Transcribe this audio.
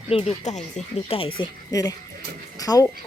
ดูไก่สิ ดูไก่สิ ดูดิ เขา